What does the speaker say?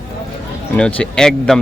মানে হচ্ছে একদম।